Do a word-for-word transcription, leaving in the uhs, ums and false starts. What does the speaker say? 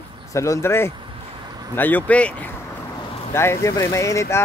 Sa laundry. Nayupi. Dahil siyempre mainit.